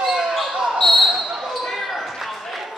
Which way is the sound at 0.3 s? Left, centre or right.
Centre.